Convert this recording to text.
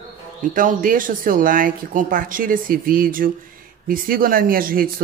Então deixa o seu like, compartilha esse vídeo, me sigam nas minhas redes sociais.